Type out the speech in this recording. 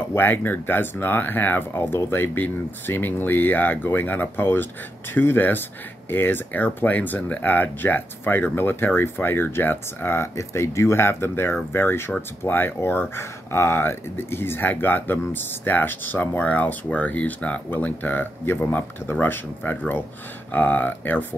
Wagner does not have, although they've been seemingly going unopposed to this, is airplanes and jets, military fighter jets. If they do have them, they're very short supply, or he's had got them stashed somewhere else where he's not willing to give them up to the Russian Federal Air Force.